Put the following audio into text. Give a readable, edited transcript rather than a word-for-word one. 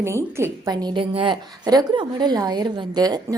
Click பண்ணிடுங்க. ரகுராமோட lawyer வந்து